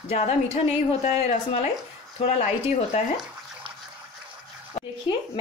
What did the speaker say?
ज़्यादा मीठा नहीं होता है रसमलाई, थोड़ा लाइट ही होता है। देखिए।